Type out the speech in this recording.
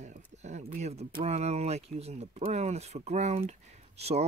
We have the brown. I don't like using the brown. It's for ground. So